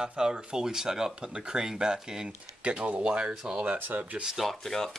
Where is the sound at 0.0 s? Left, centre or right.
Centre.